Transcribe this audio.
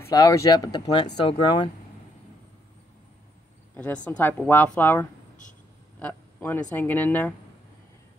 Flowers yet, but the plant's still growing. Is that some type of wildflower? That one is hanging in there.